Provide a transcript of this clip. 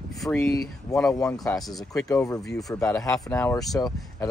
Free 101 classes, a quick overview for about a half an hour or so at